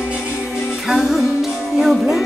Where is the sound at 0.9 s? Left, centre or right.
Centre.